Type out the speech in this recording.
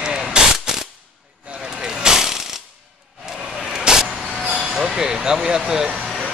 And take down our case. Okay, now we have to